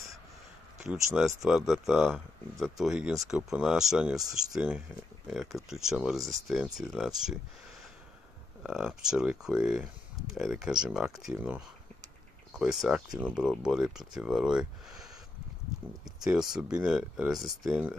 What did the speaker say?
Ključna je stvar da to higijensko ponašanje u suštini, ja kad pričam o rezistenciji, znači pčele koje, ajde kažem, aktivno, koje se aktivno bore protiv varoje, i te osobine.